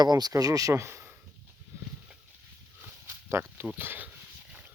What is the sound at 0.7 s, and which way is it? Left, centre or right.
Speech, right.